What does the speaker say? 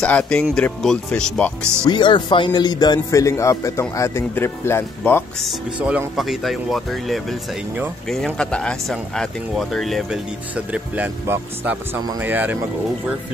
Sa ating drip goldfish box. We are finally done filling up itong ating drip plant box. Gusto ko lang pakita yung water level sa inyo. Ganyan kataas ang ating water level dito sa drip plant box. Tapos ang mangyayari, mag-overflow.